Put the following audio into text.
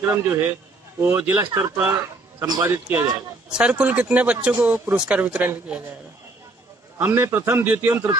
कार्यक्रम जो है वो जिला स्तर पर संपादित किया जाएगा। सर, कुल कितने बच्चों को पुरस्कार वितरण किया जाएगा? हमने प्रथम, द्वितीय, तृतीय।